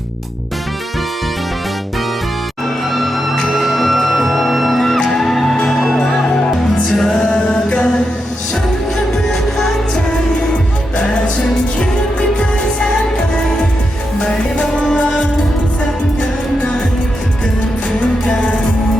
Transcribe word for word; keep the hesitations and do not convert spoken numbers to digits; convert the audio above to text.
เธอกับฉันแค่เหมือนหายใจ แต่ฉันคิดไปไกลแสนไกล ไม่บัลลังก์สั้นเกินไกลเกินเพื่อกัน